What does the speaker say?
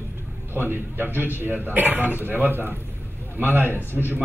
ཐོག་ནས་རྒྱབ་སྐྱོར་བྱེད་ཡ་དང་ཁོ་རང་ཚོ་རེ་བ་དང་མ་བརླག་ཡ་སེམས་ཤུགས།